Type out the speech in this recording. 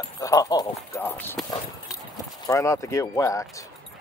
Oh gosh. Try not to get whacked.